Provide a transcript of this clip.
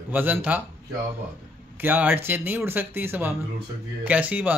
वजन था। क्या बात है। क्या आर्ट चेन नहीं उड़ सकती इस हवा में? उड़ सकती है। कैसी बात।